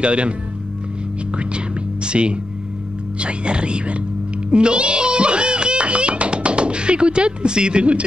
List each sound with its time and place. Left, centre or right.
0.0 s speech: right
2.0 s speech: right
4.5 s music: right